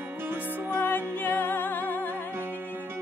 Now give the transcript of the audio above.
Suanyai.